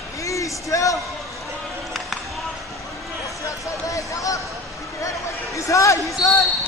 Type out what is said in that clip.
Knees, Joe. He's high, he's high.